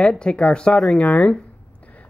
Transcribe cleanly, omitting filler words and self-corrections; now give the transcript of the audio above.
Take our soldering iron,